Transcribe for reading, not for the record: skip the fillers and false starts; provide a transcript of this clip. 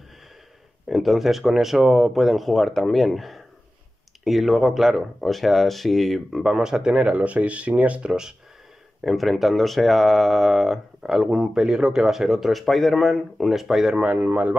Entonces con eso pueden jugar también. Y luego, claro, o sea, si vamos a tener a los seis siniestros enfrentándose a algún peligro que va a ser otro Spider-Man, un Spider-Man malvado.